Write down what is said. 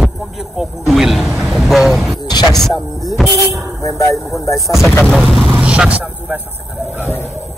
Konbyen kòb ou lwe l? Bon, chak samdi, mwen bay, m konn bay 150 dola. Chak samdi ou bay 150 dola.